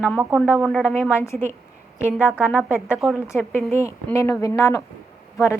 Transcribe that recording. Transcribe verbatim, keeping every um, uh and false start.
నమ్మకుండా ఉండడమే మంచిది. ఇందాక నా పెద్ద కోడలు చెప్పింది నేను విన్నాను. వరద.